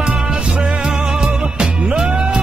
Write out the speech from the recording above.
Myself. No.